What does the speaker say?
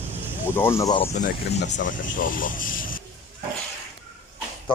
وادعوا لنا بقى ربنا يكرمنا بسمكه ان شاء الله.